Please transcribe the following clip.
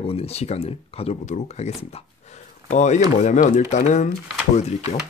보는 시간을 가져보도록 하겠습니다. 이게 뭐냐면 일단은 보여드릴게요.